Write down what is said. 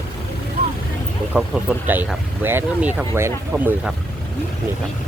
คนเขาสนใจครับแหวนก็มีครับแหวนข้อมือครับ นี่ครับ